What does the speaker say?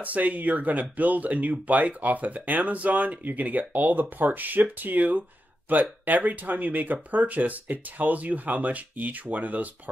Let's say you're going to build a new bike off of Amazon. You're going to get all the parts shipped to you, but every time you make a purchase, it tells you how much each one of those parts.